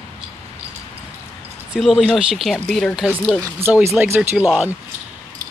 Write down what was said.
See, Lily knows she can't beat her because Zoe's legs are too long.